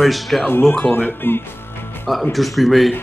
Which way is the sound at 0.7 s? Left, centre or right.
Left.